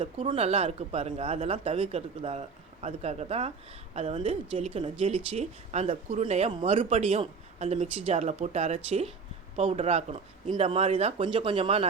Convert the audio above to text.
குருணெல்லாம் இருக்குது பாருங்கள், அதெல்லாம் தவிர்க்கிறதுக்கு தான், அதுக்காக தான் அதை வந்து ஜெலிக்கணும். ஜெலிச்சு அந்த குருணையை மறுபடியும் அந்த மிக்சி ஜாரில் போட்டு அரைச்சி பவுடராக்கணும். இந்த மாதிரி தான் கொஞ்சம் கொஞ்சமாக.